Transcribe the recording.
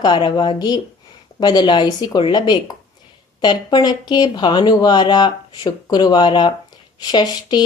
ಆಕಾರವಾಗಿ ಬದಲಾಯಿಸಿಕೊಳ್ಳಬೇಕು. ತರ್ಪಣಕ್ಕೆ ಭಾನುವಾರ, ಶುಕ್ರವಾರ, ಷಷ್ಠಿ.